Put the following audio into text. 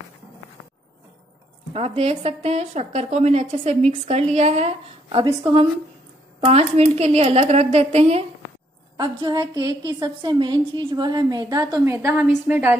आप देख सकते हैं शक्कर को मैंने अच्छे से मिक्स कर लिया है। अब इसको हम 5 मिनट के लिए अलग रख देते हैं। अब जो है केक की सबसे मेन चीज वो है मैदा। तो मैदा हम इसमें डालें।